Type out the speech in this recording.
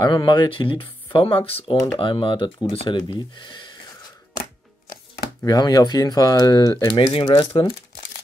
Einmal Maritimite VMAX und einmal das gute Celebi. Wir haben hier auf jeden Fall Amazing Rares drin.